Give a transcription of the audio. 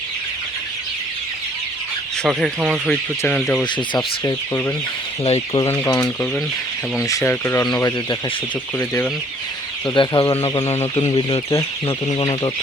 শখের খামার ফরিদপুর চ্যানেলটি অবশ্যই সাবস্ক্রাইব করবেন, লাইক করবেন, কমেন্ট করবেন এবং শেয়ার করে অন্য ভাইদের দেখার সুযোগ করে দেবেন। তো দেখা হবে অন্য কোনো নতুন ভিডিওতে নতুন কোনো তথ্য।